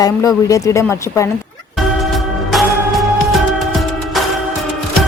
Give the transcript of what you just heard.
టైంలో వీడియో తీయడం మర్చిపోయాను.